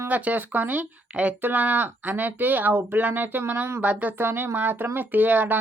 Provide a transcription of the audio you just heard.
చేసుకొని ఆ ఎత్తులు అనేటి ఆ ఉబ్బులు అనేటివి మనం బద్దతోని మాత్రమే తీయడానికి.